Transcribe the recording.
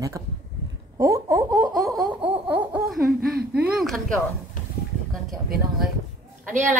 นะครับ โอ้ โอ้ คันแข้ว คันแข้วพี่น้องเอ้ย อันนี้อะไร